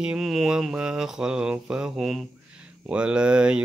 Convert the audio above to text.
وما خلفهم ولا.